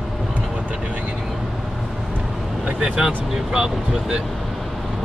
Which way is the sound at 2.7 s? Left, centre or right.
Right.